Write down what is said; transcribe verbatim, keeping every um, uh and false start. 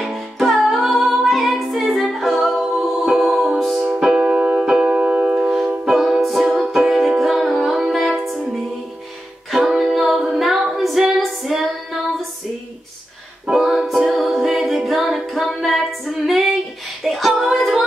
Go X's and O's. One, two, three, they're gonna run back to me. Coming over mountains and sailing over seas. One, two, three, they're gonna come back to me. They always want.